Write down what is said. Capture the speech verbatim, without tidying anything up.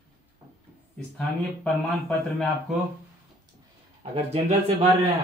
स्थानीय प्रमाण पत्र में आपको अगर जनरल से भर रहे हैं।